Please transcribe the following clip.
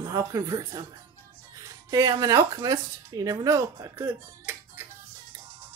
I'll convert them. Hey, I'm an alchemist. You never know. I could.